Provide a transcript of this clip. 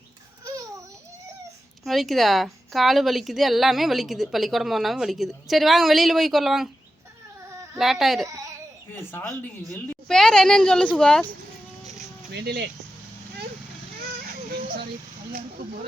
வலிக்குதா? காலு வலிக்குது, எல்லாமே வலிக்குது. பள்ளிக்கூடம் போனாலும் வலிக்குது. சரி வாங்க, வெளியில் போய் கொள்ள வாங்க, லேட் ஆயிரு. பேர் என்னன்னு சொல்லு சுகாஸ். வேண்டிலே.